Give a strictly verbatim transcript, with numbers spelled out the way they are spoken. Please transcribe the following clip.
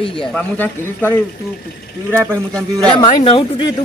યાર. પણ હું તને કીધું જ ખરી, તું પીવરાય પછી હું તને પીવરાય. મારી નવ તૂટી તું.